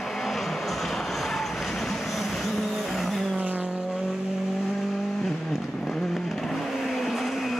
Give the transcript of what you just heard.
(no speech)